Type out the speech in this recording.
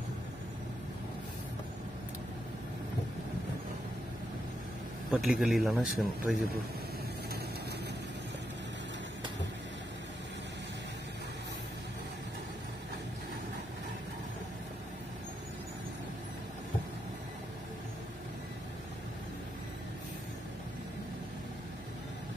बादलि गोरलै लानांसिगोन रायजोफोर।